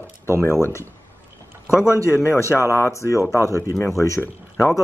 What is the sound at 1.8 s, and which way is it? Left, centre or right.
A man's voice, left.